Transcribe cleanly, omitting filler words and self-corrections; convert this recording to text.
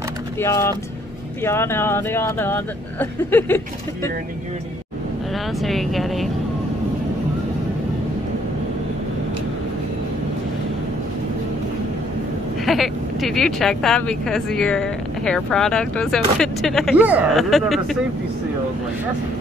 Beyond. Beyond, on, beyond, on. What else are you getting? Did you check that because your hair product was open today? Yeah, I didn't have a safety seal. I was like, that's